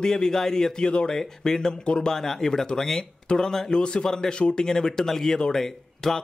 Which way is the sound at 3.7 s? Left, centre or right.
Left.